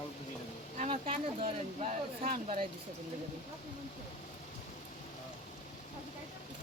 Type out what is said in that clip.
আমার কানে ধরেন, সাউন্ড বাড়াই দিছে।